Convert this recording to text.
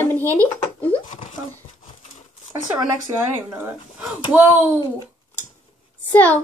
Come in handy. Mm-hmm. Oh. I sit right next to you. I didn't even know that. Whoa! So,